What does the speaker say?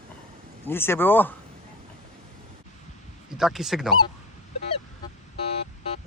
Nic nie było. I taki sygnał.